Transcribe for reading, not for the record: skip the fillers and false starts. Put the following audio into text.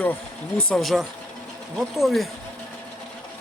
Вуса вже готові.